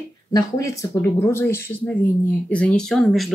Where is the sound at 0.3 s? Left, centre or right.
Centre.